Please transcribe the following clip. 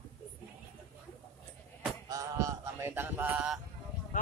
Lambaian tangan, Pak.